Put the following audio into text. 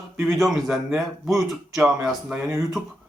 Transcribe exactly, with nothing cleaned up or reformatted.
Bir videom izlendi. Bu YouTube camiasında, yani YouTube.